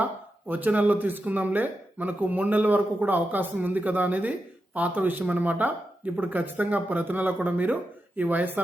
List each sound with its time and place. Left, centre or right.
0.0 s speech: right